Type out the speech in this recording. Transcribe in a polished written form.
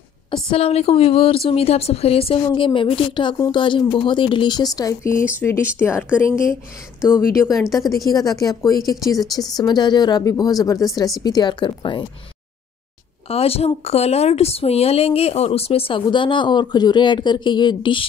अस्सलाम वालेकुम व्यूअर्स, उम्मीद है आप सब खैरियत से होंगे। मैं भी ठीक ठाक हूँ। तो आज हम बहुत ही डिलीशियस टाइप की स्वीट डिश तैयार करेंगे, तो वीडियो को एंड तक देखिएगा ताकि आपको एक एक चीज़ अच्छे से समझ आ जाए और आप भी बहुत ज़बरदस्त रेसिपी तैयार कर पाएँ। आज हम कलर्ड सेवइयाँ लेंगे और उसमें साबूदाना और खजूरें ऐड करके ये डिश।